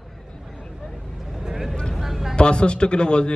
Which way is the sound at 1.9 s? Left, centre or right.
Centre.